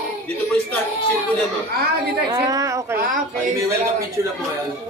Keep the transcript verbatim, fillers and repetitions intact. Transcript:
Dito po yung start. Exit po dyan, ma'am. Ah, dito exit. Ah, okay. Ah, okay. Bali, may welcome picture na po kayo.